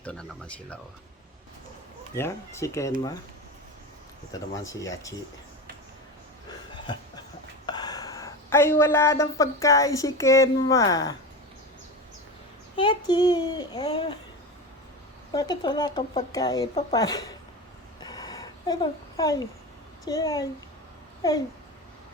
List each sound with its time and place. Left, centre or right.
0.0 s speech: centre
2.1 s speech: centre
4.5 s speech: centre
6.9 s a woman's voice: centre
12.7 s speech: centre
15.3 s speech: centre
18.0 s a sound: centre
20.1 s a child's voice: centre